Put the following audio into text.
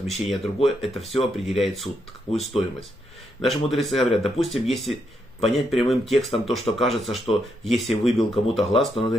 Возмещение другое, это все определяет суд, какую стоимость. Наши мудрецы говорят, допустим, если понять прямым текстом то, что кажется, что если выбил кому-то глаз, то надо